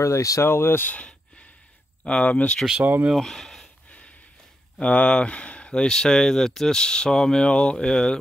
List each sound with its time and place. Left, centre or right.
0.0 s speech: left
2.0 s speech: left
2.8 s speech: right
3.2 s speech: centre
4.7 s speech: left